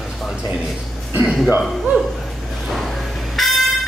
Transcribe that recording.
Spontaneous. Go. Woo.